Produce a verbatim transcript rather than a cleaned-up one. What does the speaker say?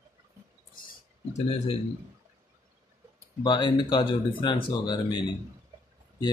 इतने से जी। इनका जो डिफरेंस होगा रिमेनिंग। ये।